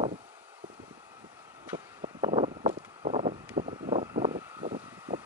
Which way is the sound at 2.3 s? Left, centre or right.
Right.